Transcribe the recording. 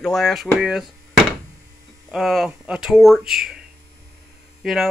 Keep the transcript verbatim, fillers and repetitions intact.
Glass with. Uh, a torch, you know.